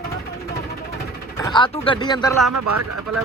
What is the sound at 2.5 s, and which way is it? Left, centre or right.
Speech, right.